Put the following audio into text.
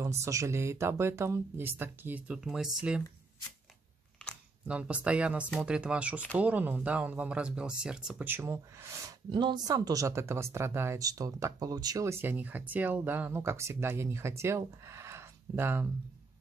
Он сожалеет об этом. Есть такие тут мысли. Но он постоянно смотрит в вашу сторону, да, он вам разбил сердце. Почему? Но он сам тоже от этого страдает, что так получилось, я не хотел, да, ну, как всегда, я не хотел, да.